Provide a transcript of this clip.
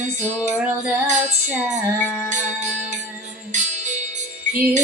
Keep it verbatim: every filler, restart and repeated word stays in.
The world outside. You.